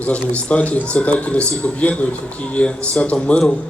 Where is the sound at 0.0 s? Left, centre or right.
Left.